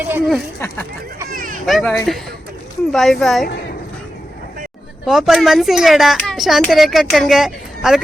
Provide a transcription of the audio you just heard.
Bye bye. Bye bye. Opal ಮನ್ಸಿಲ್ಲೇಡ ಶಾಂತಿರೇಖಕ್ಕಂಗೆ ಅದಕ್ಕೆ.